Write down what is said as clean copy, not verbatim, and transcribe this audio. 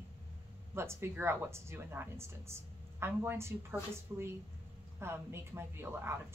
Let's figure out what to do in that instance. I'm going to purposefully make my viola out of